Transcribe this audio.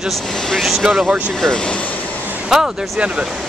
We just go to Horseshoe Curve. Oh, there's the end of it.